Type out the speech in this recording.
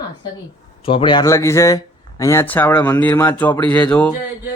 ચોપડી હાથ લગી છે. અહીંયા જ છે, આપણે મંદિરમાં જ ચોપડી છે જો.